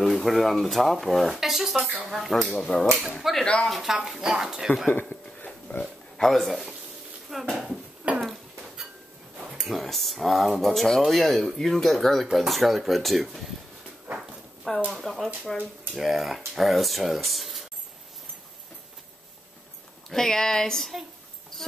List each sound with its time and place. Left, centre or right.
0.0 s speech: centre
2.7 s speech: left
3.2 s a sound: centre
3.6 s speech: centre
5.1 s dog: left
6.1 s speech: centre
7.2 s a sound: centre
8.0 s a sound: right
9.6 s speech: centre
14.9 s speech: centre
20.1 s speech: centre